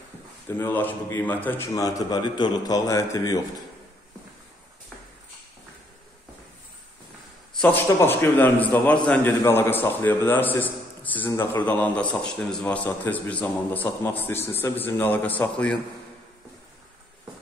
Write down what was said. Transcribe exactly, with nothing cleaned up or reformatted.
Demək olar ki, bu qiymətə iki mərtəbəli, dörd otaqlı həyət evi yoxdur. Satışda başqa evlərimiz də var. Zəng edib əlaqə saxlaya bilərsiniz. Sizin də Xırdalanda satışda eviniz varsa, tez bir zamanda satmaq istəyirsinizsə, bizimlə əlaqə saxlayın.